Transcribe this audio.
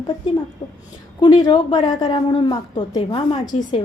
संपत्ती मागतो, कुणी रोग बरा करा म्हणून मागतो, तेव्हा माझी सेवा.